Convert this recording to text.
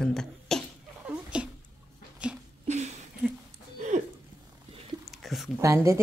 Kız bende de.